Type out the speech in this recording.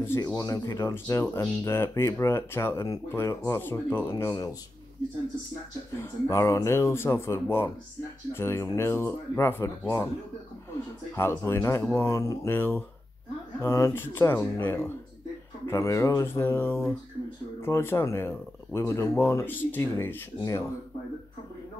City 1, MK Dons 0, and Peterborough, Charlton play Portsmouth, Bolton 0-0. Barrow 0, Salford 1, Gillingham 0, Bradford 1, Hartlepool United 1 0, Northampton Town 0, Tranmere Rovers 0, Crawley Town 0, Wimbledon 1, Stevenage 0.